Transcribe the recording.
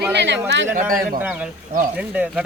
ரெண்டு.